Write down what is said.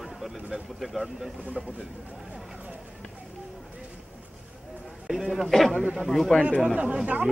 పర్లేదు, లేకపోతే గార్డెన్ కనపడకుండా పోతుంది. View point.